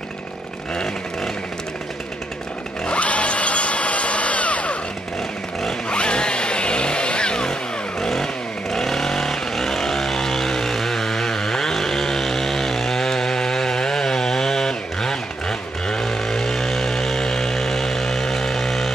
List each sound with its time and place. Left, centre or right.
3.0 s drill: left
5.9 s chainsaw: left
8.0 s vehicle: centre